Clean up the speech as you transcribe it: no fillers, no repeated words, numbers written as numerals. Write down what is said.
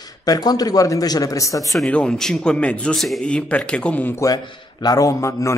Per quanto riguarda invece le prestazioni do un 5,5-6, perché comunque la ROM non